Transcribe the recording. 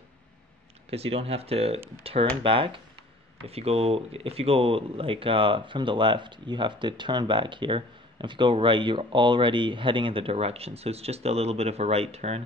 Because you don't have to turn back. If you go like from the left, you have to turn back here. If you go right, you're already heading in the direction. So it's just a little bit of a right turn.